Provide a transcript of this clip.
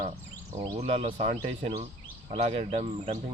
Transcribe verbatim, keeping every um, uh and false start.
ఊళ్ళల్లో శానిటేషను, అలాగే డం డంపింగ్.